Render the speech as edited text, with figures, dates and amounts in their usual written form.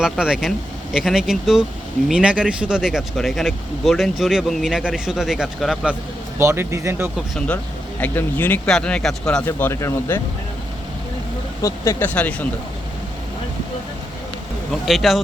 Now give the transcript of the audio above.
কালারটা দেখেন, এখানে কিন্তু মিনাকারি সুতা দিয়ে কাজ করা, এখানে গোল্ডেন জরি এবং মিনাকারি সুতা দিয়ে কাজ করা, প্লাস বডির ডিজাইনটাও খুব সুন্দর, একদম ইউনিক প্যাটার্নের কাজ করা আছে বডিটার মধ্যে। প্রত্যেকটা শাড়ি সুন্দর। এবং এটা।